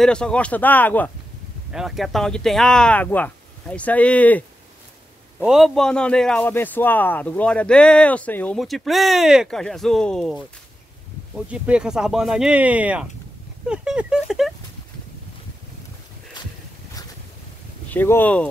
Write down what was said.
Só gosta d'água. Ela quer estar onde tem água. É isso aí. Ô bananeiral abençoado. Glória a Deus, Senhor. Multiplica, Jesus. Multiplica essas bananinhas. Chegou.